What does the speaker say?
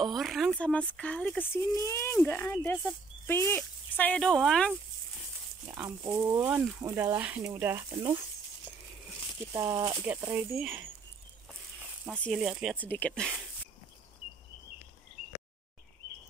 Orang sama sekali kesini, nggak ada, sepi. Saya doang. Ya ampun, udahlah, ini udah penuh. Kita get ready. Masih lihat-lihat sedikit.